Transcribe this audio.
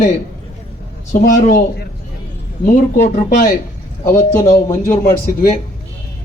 ಸುಮಾರು 3 ಕೋಟಿ ರೂಪಾಯಿ ಅವತ್ತು ನಾವು ಮಂಜೂರು ಮಾಡಿಸಿದ್ವಿ.